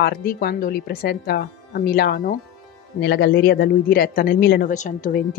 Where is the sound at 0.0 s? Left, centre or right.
Left.